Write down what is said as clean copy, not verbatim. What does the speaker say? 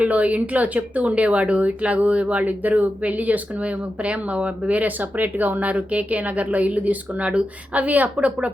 ఇంట్లో చెప్తూ ఉండేవాడు, ఇట్లాగూ వాళ్ళిద్దరూ పెళ్లి చేసుకుని ప్రేమ వేరే సపరేట్గా ఉన్నారు, కేకే నగర్లో ఇల్లు తీసుకున్నాడు. అవి అప్పుడప్పుడు.